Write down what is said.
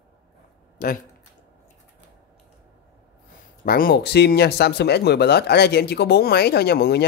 Đây. Bản 1 sim nha, Samsung S10 Plus. Ở đây thì em chỉ có 4 máy thôi nha mọi người nha.